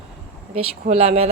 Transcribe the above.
বেশ খোলামেলা।